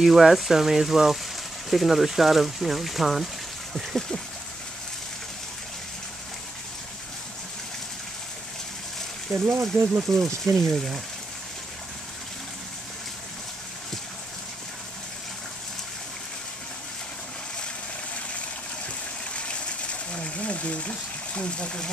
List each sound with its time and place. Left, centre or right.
0.0 s speech: centre
9.3 s speech: right
10.1 s speech: centre
19.3 s a sound: left